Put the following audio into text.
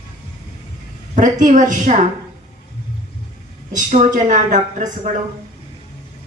ಪ್ರತಿ ವರ್ಷ ಎಷ್ಟೋ ಜನ ಡಾಕ್ಟರ್ಸ್ಗಳು.